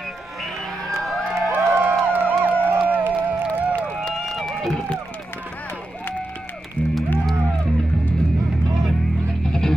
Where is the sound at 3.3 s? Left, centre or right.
Right.